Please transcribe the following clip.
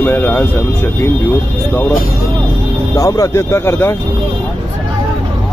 يا جدعان زي ما أنتم شايفين بيوت مستورد. ده عمره قد إيه الذكر ده؟